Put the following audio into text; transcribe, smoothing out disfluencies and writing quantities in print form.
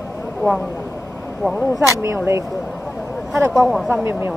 网络上没有那个，它的官网上面没有。